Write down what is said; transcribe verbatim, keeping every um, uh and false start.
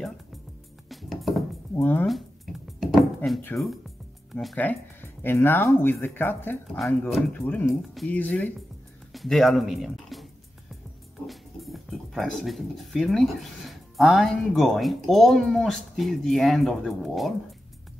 One and two, okay? And now with the cutter, I'm going to remove easily the aluminium. To press a little bit firmly. I'm going almost till the end of the wall.